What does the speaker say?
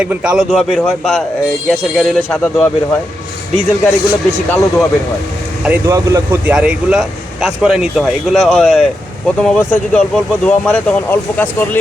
দেখবেন কালো ধোঁয়া বের হয়, বা গ্যাসের গাড়ি হলে সাদা ধোঁয়া বের হয়। ডিজেল গাড়িগুলো বেশি কালো ধোঁয়া বের হয়, আর এই ধোঁয়াগুলো ক্ষতি। আর এইগুলা কাজ করায় নিতে হয়। এগুলা প্রথম অবস্থায় যদি অল্প অল্প ধোঁয়া মারে তখন অল্প কাজ করলেই।